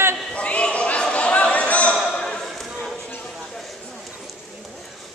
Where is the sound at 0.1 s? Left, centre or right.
Left.